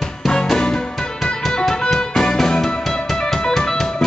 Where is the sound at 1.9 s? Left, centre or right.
Centre.